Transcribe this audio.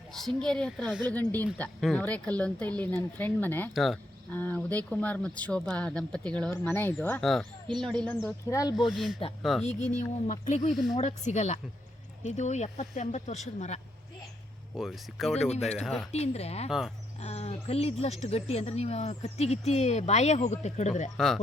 ಶೃಂಗೇರಿ ಹತ್ರ ಅಗಳಗಂಡಿ ಅಂತ, ನವರೇಕಲ್ಲು ಅಂತ ಇಲ್ಲಿ ನನ್ನ ಫ್ರೆಂಡ್ ಮನೆ. ಉದಯ್ ಕುಮಾರ್ ಮತ್ತು ಶೋಭಾ ದಂಪತಿಗಳವ್ರ ಮನೆ ಇದು. ಇಲ್ಲಿ ನೋಡಿ, ಇಲ್ಲೊಂದು ಕಿರಾಲ್ ಬೋಗಿ ಅಂತ. ಈಗ ನೀವು ಮಕ್ಕಳಿಗೂ ಇದು ನೋಡಕ್ ಸಿಗಲ್ಲ. ಇದು 70-80 ವರ್ಷದ ಮರ. ಓ, ಸಿಕ್ಕಾಪಟ್ಟೆ ಉದ್ದ ಇದೆ. ಇದು ನೀವು ಎಷ್ಟು ಗಟ್ಟಿ ಅಂದ್ರೆ, ಕಲ್ಲಿದ್ಲಷ್ಟು ಗಟ್ಟಿ ಅಂದ್ರೆ ನೀವು ಕತ್ತಿ ಗಿತ್ತಿ ಬಾಯೇ ಹೋಗುತ್ತೆ ಕಡಿದ್ರೆ.